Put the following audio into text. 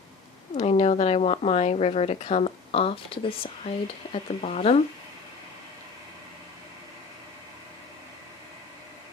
I know that I want my river to come off to the side at the bottom.